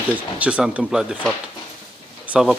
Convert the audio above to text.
Ce s-a întâmplat de fapt? Sau vă